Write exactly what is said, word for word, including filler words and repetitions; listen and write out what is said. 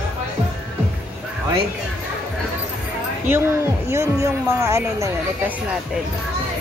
Okay? Yung, yun yung mga ano na yun, i-test natin.